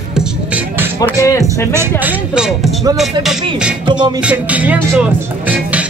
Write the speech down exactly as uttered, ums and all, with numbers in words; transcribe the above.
Porque se mete adentro. No lo sé, papi, como mis sentimientos.